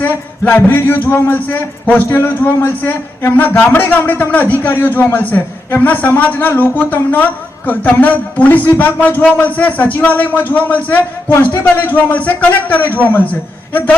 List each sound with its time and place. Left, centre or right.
0.0 s a man's voice: left